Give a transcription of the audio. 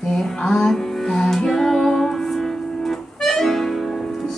であったよ。